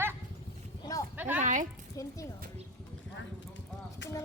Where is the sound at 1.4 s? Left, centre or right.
Right.